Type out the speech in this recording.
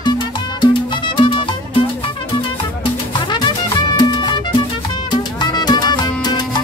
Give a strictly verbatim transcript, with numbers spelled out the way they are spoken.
(no speech)